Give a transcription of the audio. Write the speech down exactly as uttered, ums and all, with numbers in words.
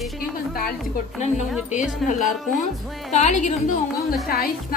கொஞ்சம் தாளித்து கொட்டினா இன்னும் கொஞ்சம் டேஸ்ட் நல்லாயிருக்கும். தாளிக்கிறது வந்து உங்க உங்கள் சாய்ஸ் தான்.